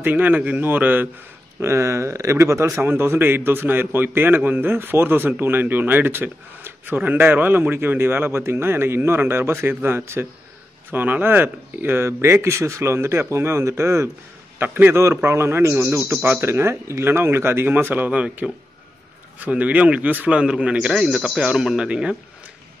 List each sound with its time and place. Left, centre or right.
0.0 s a man's voice: right
1.6 s speech: right
2.7 s speech: right
10.9 s speech: right
12.1 s a man's voice: right
14.6 s speech: right
16.3 s speech: right
18.4 s speech: centre
19.5 s speech: right
20.9 s speech: centre